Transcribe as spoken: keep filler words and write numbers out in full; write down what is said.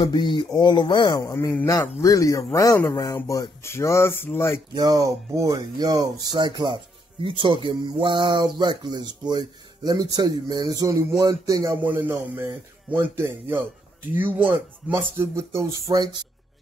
Be all around. I mean, not really around around, but just like, yo, boy, yo, Cyclops, you talking wild reckless, boy. Let me tell you, man, there's only one thing I want to know, man. One thing, yo, do you want mustard with those Franks?